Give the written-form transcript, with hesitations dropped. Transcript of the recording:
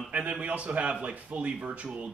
And then we also have like fully virtual